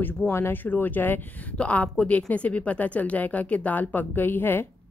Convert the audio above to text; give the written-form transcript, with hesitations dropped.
खुशबू आना शुरू हो जाए तो आपको देखने से भी पता चल जाएगा कि दाल पक गई है।